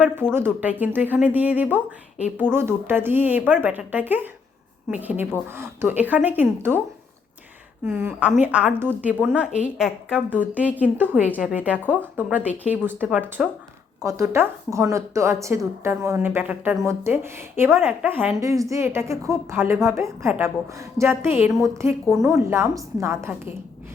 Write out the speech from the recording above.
এবার পুরো দুধটাই কিন্তু এখানে দিয়ে দেব। এই পুরো দুধটা দিয়ে এবার ব্যাটারটাকে মেখে নেব। তো এখানে কিন্তু আমি আর দুধ দেবো না, এই 1 কাপ দুধ দিয়েই কিন্তু হয়ে যাবে। দেখো তোমরা দেখেই বুঝতে পারছো কতটা ঘনত্ব আছে দুধটার মানে ব্যাটারটার মধ্যে। এবার একটা হ্যান্ড উইক্স দিয়ে এটাকে খুব ভালোভাবে ফেটাবো, যাতে এর মধ্যে কোনো লাম্পস না থাকে।